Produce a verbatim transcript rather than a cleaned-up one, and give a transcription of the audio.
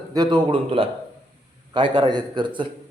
देतो उघडून तुला. काय करायचं ते कर, चल.